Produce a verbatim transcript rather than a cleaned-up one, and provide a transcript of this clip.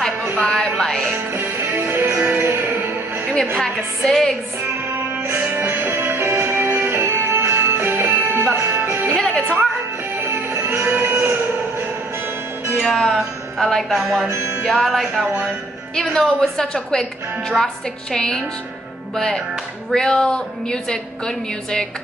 Type of vibe, like, give me a pack of cigs. But you hear that guitar? Yeah, I like that one. Yeah, I like that one. Even though it was such a quick, drastic change, but real music, good music.